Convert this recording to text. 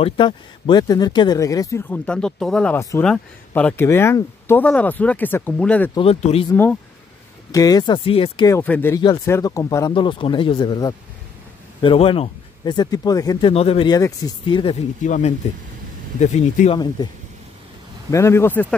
Ahorita voy a tener que de regreso ir juntando toda la basura para que vean toda la basura que se acumula de todo el turismo, que es así, es que ofendería al cerdo comparándolos con ellos, de verdad. Pero bueno, ese tipo de gente no debería de existir definitivamente, definitivamente. Vean, amigos, esta